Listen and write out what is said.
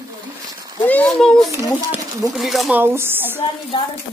Mouse, बुकनी का mouse.